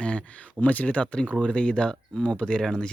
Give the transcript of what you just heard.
ഉമ്മച്ചിയുടെ അടുത്ത് അത്രയും ക്രൂരത ചെയ്ത മൂപ്പത്തിയാരാണെന്ന്.